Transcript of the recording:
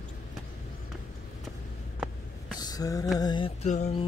살아있던.